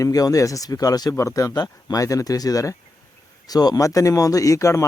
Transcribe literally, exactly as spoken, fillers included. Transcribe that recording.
ನಿಮಗೆ ಒಂದು S S P scholarship ಬರುತ್ತೆ ಅಂತ ಮಾಹಿತಿಯನ್ನು ತಿಳಿಸಿದ್ದಾರೆ. ಸೊ ಮತ್ತೆ ನಿಮ್ಮ ಒಂದು ಈ ಕಾರ್ಡ್.